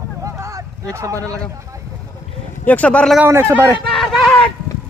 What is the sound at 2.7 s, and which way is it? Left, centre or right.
Speech, centre.